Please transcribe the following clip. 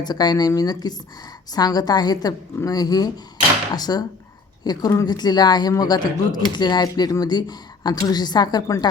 काय नाही, मी नक्कीच सांगत आहे. तर हे असं हे करून घेतलेलं आहे. मग आता दूध घेतलेलं आहे प्लेटमध्ये आणि थोडीशी साखर पण टाक.